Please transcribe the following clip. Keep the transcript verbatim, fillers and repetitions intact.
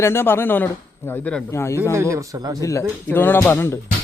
രണ്ടും ഞാൻ പറഞ്ഞിട്ടുണ്ട് അവനോട്. ആ, ഇത് രണ്ടും. ആ, ഈ ഇത് പിന്നെ വലിയ പ്രശ്നമല്ല. പക്ഷേ ഇല്ല, ഇതോനോട് ഞാൻ പറഞ്ഞിട്ടുണ്ട്.